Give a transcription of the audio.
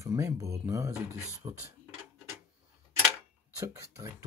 Vom Mainboard, ne? Also das wird zack, direkt.